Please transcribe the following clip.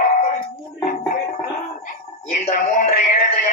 இந்த மூன்றை எழுத்து.